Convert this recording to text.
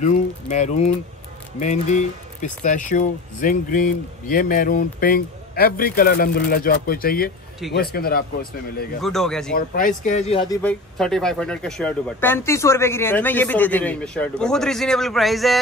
Blue, maroon, mehndi, pistachio, zinc green, ये maroon, pink, every colour अल्हम्दुलिल्लाह जो आपको चाहिए वो इसके अंदर आपको इसमें मिलेगा। गुड हो गया जी। और प्राइस क्या है जी हादी भाई? 3500 का शर्ट दुपट्टा, 3500 रुपए की रेंज में ये भी दे देंगे। बहुत रीजनेबल प्राइस है।